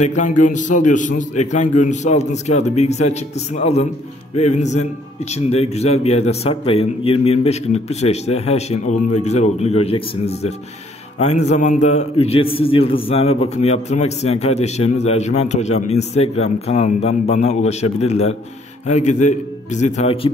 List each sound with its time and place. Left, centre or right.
0.0 s a man's voice: left